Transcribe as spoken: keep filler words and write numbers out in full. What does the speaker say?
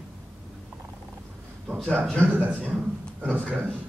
To trzeba wziąć dotację, rozkraść.